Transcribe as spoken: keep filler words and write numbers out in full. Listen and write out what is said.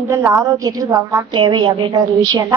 உடல் ஆரோக்கியத்தில் கவனம் தேவை அப்படின்ற ஒரு விஷயம் தான்.